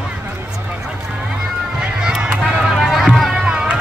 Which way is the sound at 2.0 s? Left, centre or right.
Centre.